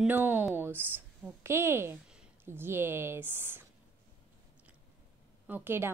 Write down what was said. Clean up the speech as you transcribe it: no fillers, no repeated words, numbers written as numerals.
Nose. Okay. Yes. Okay.